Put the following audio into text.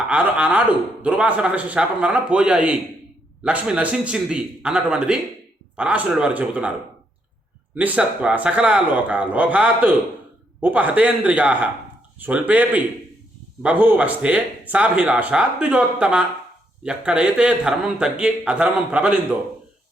ఆనాడు దుర్వాస మహర్షి శాపం వలన పోయాయి, లక్ష్మి నశించింది అన్నటువంటిది పరాశరుడు వారు చెబుతున్నారు. నిస్సత్వ సకలాలోక లోభాత్ ఉపహతేంద్రియా స్వల్పేపి బభూవస్తే సాభిలాషా ద్విజోత్తమ. ఎక్కడైతే ధర్మం తగ్గి అధర్మం ప్రబలిందో,